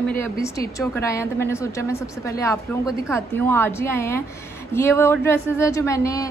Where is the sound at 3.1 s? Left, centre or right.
Centre.